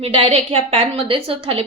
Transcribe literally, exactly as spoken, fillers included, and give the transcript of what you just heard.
मी direct ह्या पॅनमध्येच थाली.